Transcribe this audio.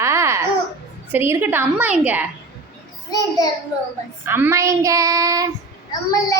சரி இருக்கட்டும். அம்மா எங்க? அம்மா எங்க? அம்மா.